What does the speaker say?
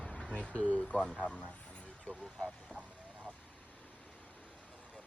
นี่คือก่อนทำนะอันนี้โช้คลูกค้าไปทำมาแล้วนะครับ เป็นแบบ